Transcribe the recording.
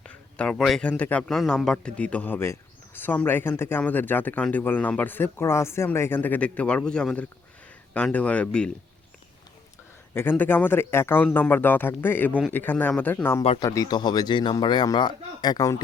তারপর এখান থেকে আপনার নাম্বারটি দিতে হবে। সো আমরা এখান থেকে আমাদের যাতে country number save করা আছে, আমরা এখান থেকে দেখতে পারবো যে আমাদের কান্ট্রি বিল। এখান থেকে আমাদের অ্যাকাউন্ট নাম্বার দেওয়া থাকবে এবং এখানে আমাদের নাম্বারটা দিতে হবে, যেই নাম্বারে আমরা অ্যাকাউন্টটি।